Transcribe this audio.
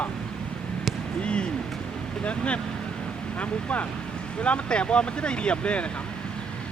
ดีเป็นยังไง หามุมกว้าง เวลามันแตะบอลมันจะได้เหลี่ยมเลยนะครับ